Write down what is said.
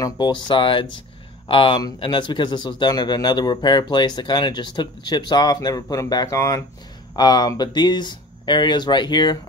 On both sides, and that's because this was done at another repair place. They kind of just took the chips off, never put them back on. But these areas right here